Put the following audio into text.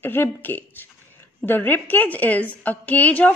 Rib cage. The rib cage is a cage of